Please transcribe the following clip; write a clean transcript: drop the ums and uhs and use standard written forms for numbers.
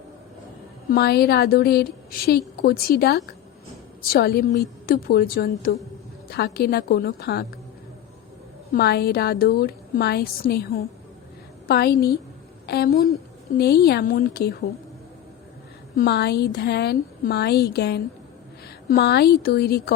মায়ের আদরের সেই কচি ডাক চলে মৃত্যু পর্যন্ত, থাকে না কোনো ফাঁক। মায়ের আদর, মায়ের স্নেহ পায়নি এমন নেই এমন কেহ। মাই ধ্যান, মাই জ্ঞান, মাই তৈরি।